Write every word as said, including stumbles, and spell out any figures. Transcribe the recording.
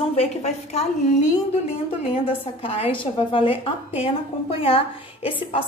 Vão ver que vai ficar lindo, lindo, lindo essa caixa, vai valer a pena acompanhar esse passo.